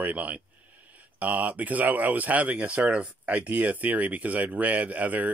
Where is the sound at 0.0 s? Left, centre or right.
Right.